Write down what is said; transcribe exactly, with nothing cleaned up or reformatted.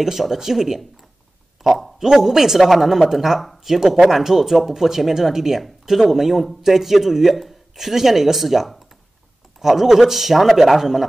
一个小的机会点。好，如果无背驰的话呢，那么等它结构饱满之后，只要不破前面这段低点，最终我们用再借助于趋势线的一个视角。好，如果说强的表达是什么呢？